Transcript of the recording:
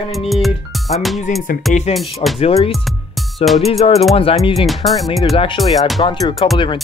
I'm using some 1/8 inch auxiliaries. So these are the ones I'm using currently. I've gone through a couple different